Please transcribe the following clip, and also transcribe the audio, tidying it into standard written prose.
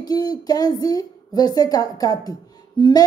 15, verset 4. Mais